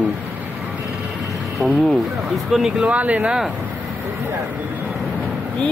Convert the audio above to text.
इसको निकलवा लेना।